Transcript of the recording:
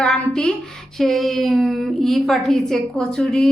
Aunty সেই পাঠিয়েছে কচুরি।